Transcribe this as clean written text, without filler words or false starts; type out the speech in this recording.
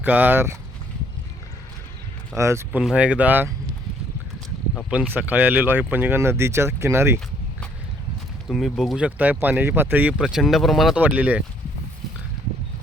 नमस्कार. आज पुन्हा एकदा आपण सकाळी आलेलो आहे पंचगंगा नदीच्या किनारी. तुम्ही बघू शकताय, पाण्याची पातळी प्रचंड प्रमाणात वाढलेली आहे.